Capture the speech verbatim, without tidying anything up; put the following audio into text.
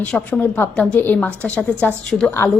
সবসময় ভাবতাম যে এই মাছটার সাথে জাস্ট শুধু আলু।